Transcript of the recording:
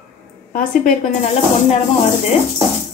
பாசிப்பயிர் கொஞ்சம் நல்லா பொன்னிறமாக வருது.